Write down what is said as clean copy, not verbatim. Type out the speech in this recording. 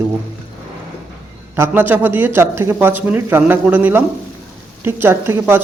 দেবো। ঢাকনা চাপা দিয়ে 4 থেকে 5 মিনিট রান্না করে নিলাম। ঠিক 4 থেকে 5